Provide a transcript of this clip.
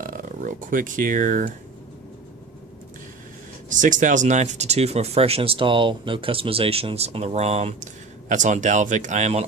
Real quick here. 6,952 from a fresh install, no customizations on the ROM. That's on Dalvik. I am on